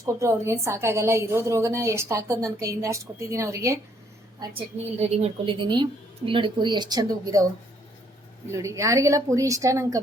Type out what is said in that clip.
ಕೊಟ್ಟರು ಅವ್ರಿಗೇನು ಸಾಕಾಗಲ್ಲ. ಇರೋದ್ರೋಗನ ಎಷ್ಟು ಆಗ್ತದೆ ನನ್ನ ಕೈಯಿಂದ ಅಷ್ಟು ಕೊಟ್ಟಿದ್ದೀನಿ ಅವರಿಗೆ. ಆ ಚಟ್ನಿ ಇಲ್ಲಿ ರೆಡಿ ಮಾಡ್ಕೊಂಡಿದ್ದೀನಿ. ಇಲ್ಲಿ ನೋಡಿ, ಪೂರಿ ಎಷ್ಟು ಚಂದ ಉಬ್ಬಿದಾವು. ಇಲ್ಲಿ ನೋಡಿ, ಯಾರಿಗೆಲ್ಲ ಪೂರಿ ಇಷ್ಟ ನಂಗೆ.